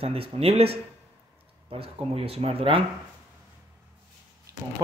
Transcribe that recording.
Están disponibles. Aparezco como Yosimar Durán. Con J.